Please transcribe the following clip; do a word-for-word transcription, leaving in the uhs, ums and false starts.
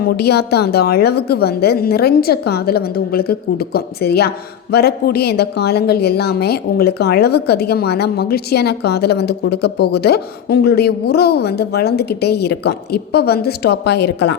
முடியாத அந்த அளவுக்கு வந்து நிறைஞ்ச காதலை வந்து உங்களுக்கு கொடுக்கும். சரியா? வரக்கூடிய இந்த காலங்கள் எல்லாமே உங்களுக்கு அளவுக்கு அதிகமான மகிழ்ச்சியான காதலை வந்து கொடுக்க போகுது. உங்களுடைய உறவு வந்து வளர்ந்துக்கிட்டே இருக்கும். இப்போ வந்து ஸ்டாப்பாக இருக்கலாம்.